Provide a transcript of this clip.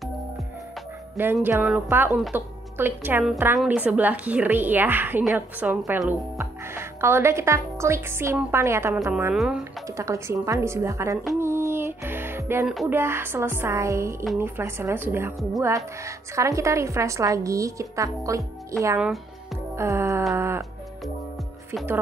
Dan jangan lupa untuk klik centang di sebelah kiri ya. Ini aku sampai lupa. Kalau udah kita klik simpan ya teman-teman. Kita klik simpan di sebelah kanan ini. Dan udah selesai. Ini flash sale-nya sudah aku buat. Sekarang kita refresh lagi. Kita klik yang fitur.